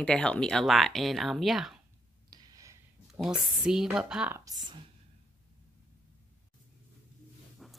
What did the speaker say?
That helped me a lot. And yeah, we'll see what pops.